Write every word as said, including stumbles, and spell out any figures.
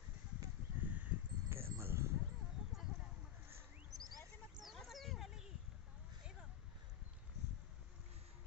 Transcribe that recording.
Camel.